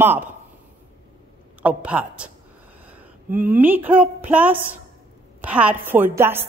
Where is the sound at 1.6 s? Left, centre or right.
Centre.